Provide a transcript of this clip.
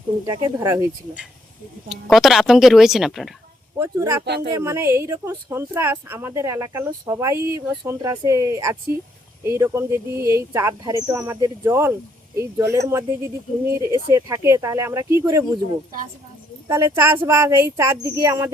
কুমিরটাকে ধরা হয়েছিল। কতটা আতঙ্কে রয়েছেন আপনারা? প্রচুর আতঙ্কে, মানে এইরকম সন্ত্রাস আমাদের এলাকার লোক সবাই সন্ত্রাসে আছি। এইরকম যদি এই চারধারে তো আমাদের জল, এই জলের মধ্যে যদি কুমির এসে থাকে তাহলে আমরা কি করে বুঝবো? তাহলে চাষবাস এই চারদিকে আমাদের।